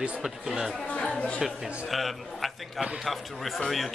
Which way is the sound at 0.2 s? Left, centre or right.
Centre.